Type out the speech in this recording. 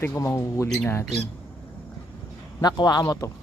Kung mahuhuli natin. Nakuha mo to.